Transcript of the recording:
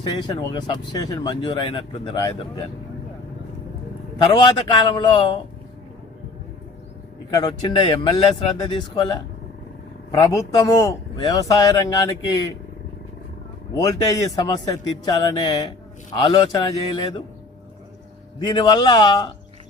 Station, ఒక sub station మంజూరు అయినట్లుంది రాయదుర్గానికి. తర్వాత కాలంలో ఇక్కడ వచ్చిండే ఎమ్మెల్యే శ్రద్ధ తీసుకోలే, ప్రభుత్వము వ్యవసాయ రంగానికి వోల్టేజీ సమస్య తీర్చాలనే ఆలోచన చేయలేదు. దీనివల్ల